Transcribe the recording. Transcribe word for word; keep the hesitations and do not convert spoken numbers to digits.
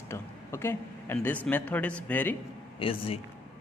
Okay, and this method is very easy.